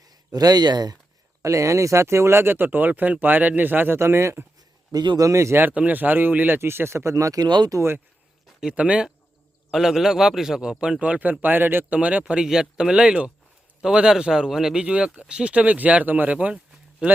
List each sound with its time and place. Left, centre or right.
1.4 s speech: right
3.9 s speech: right
5.2 s speech: right
5.7 s speech: right
6.6 s speech: right
8.7 s speech: right
9.7 s a man's voice: centre; by 11.3 s right
11.4 s speech: right
11.9 s speech: right
12.2 s a man's voice: centre
14.8 s speech: centre